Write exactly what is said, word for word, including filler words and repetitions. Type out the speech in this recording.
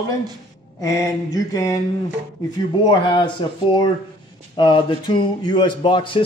And you can, if your board has a four, uh, the two U S box system.